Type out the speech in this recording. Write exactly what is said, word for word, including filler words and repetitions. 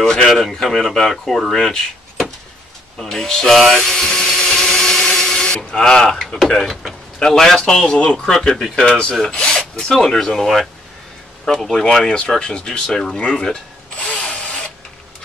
Go ahead and come in about a quarter inch on each side. Ah, okay. That last hole is a little crooked because uh, the cylinder's in the way. Probably why the instructions do say remove it.